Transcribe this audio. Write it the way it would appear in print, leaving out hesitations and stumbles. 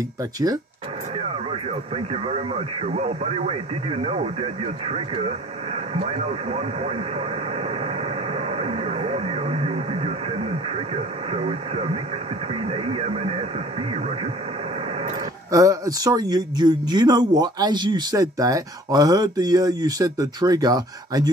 Back to you. Yeah, Roger, thank you very much. Well, by the way, did you know that your trigger minus 1.5 in your audio, you send a trigger? So it's a mix between AM and SSB, Roger. Sorry, you know what? As you said that, I heard you said the trigger, and you